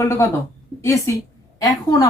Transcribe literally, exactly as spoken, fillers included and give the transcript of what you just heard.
কত? এসি। এখন।